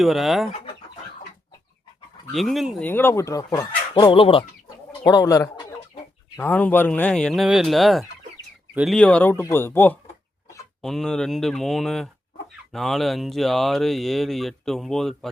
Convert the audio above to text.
வர எங்கடா போய்ட்டுறா? போடா போடா, உள்ள போடா, போடா உள்ளார. நானும் பாருங்கண்ணே, என்னவே இல்லை, வெளியே வர விட்டு போகுது. போ. 1 2 3 4 5 6 7 8 9 10.